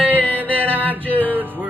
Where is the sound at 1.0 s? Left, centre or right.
Left.